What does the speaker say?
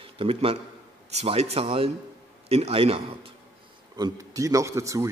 Damit man zwei Zahlen in einer hat. Und die noch dazu.